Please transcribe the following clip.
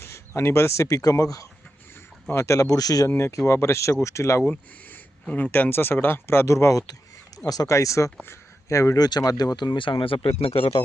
आणि बरेचसे पिकं मग त्याला बुरशीजन्य किंवा बऱ्याचशा गोष्टी लागून त्यांचा सगळा प्रादुर्भाव होतो. असं काहीसं या व्हिडिओच्या माध्यमातून मी सांगण्याचा प्रयत्न करत आहोत.